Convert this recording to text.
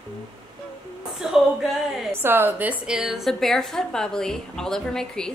So good. So this is the Barefoot Bubbly all over my crease.